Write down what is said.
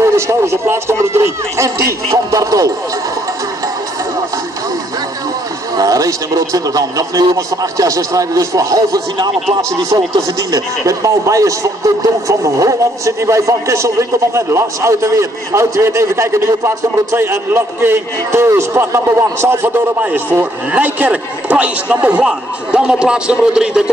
De schouders op plaats nummer 3. En die van Darto. Race nummer 20 dan. Opnieuw jongens van 8 jaar, ze strijden dus voor halve finale plaatsen die volop te verdienen. Met Mau Bijers van de Donk van Holland zit hij bij Van Kessel, Winkelman en Lars Uiterweer. Uiterweer, even kijken, nu op plaats nummer 2 en Lucky to spot number 1. Salvador Meijers voor Nijkerk. Place number 1. Dan op plaats nummer 3. De